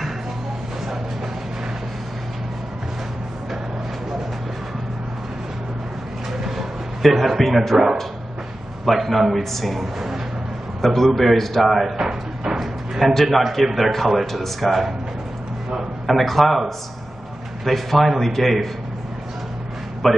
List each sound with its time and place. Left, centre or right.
6.4 s a sound: centre
8.8 s a man's voice: centre
10.8 s a man's voice: centre
12.0 s music: centre
12.5 s a sound: centre
13.7 s a man's voice: centre
16.1 s a man's voice: centre
20.0 s a man's voice: centre